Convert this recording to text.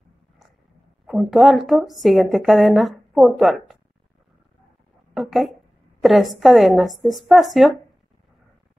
Punto alto, siguiente cadena, punto alto. Ok, 3 cadenas de espacio.